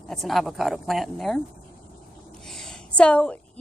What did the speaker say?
That's an avocado plant in there. So